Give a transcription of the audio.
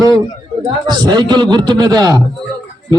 Cycle గుర్తు మీద.